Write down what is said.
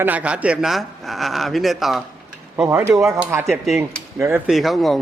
ขนาดขาเจ็บนะพี่เนตต่อ ผมขอให้ดูว่าเขาขาเจ็บจริง เดี๋ยว FC เขางง